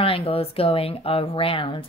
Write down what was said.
Triangles going around.